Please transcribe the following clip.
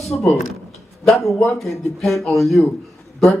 Possible that the world can depend on you, but